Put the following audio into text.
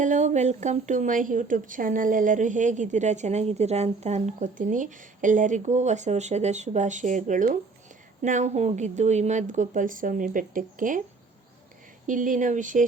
Hello, welcome to my YouTube channel. ಎಲ್ಲರೂ ಹೇಗಿದ್ದೀರಾ? ಚೆನ್ನಾಗಿದ್ದೀರಾ ಅಂತ ಅನ್ಕೋತೀನಿ. ಎಲ್ಲರಿಗೂ ಹೊಸ ವರ್ಷದ ಶುಭಾಶಯಗಳು. ನಾವು ಹೋಗಿದ್ದು ಹಿಮವದ್ ಗೋಪಾಲ ಸ್ವಾಮಿ ಬೆಟ್ಟಕ್ಕೆ. ಇಲ್ಲಿನ ವಿಶೇಷ.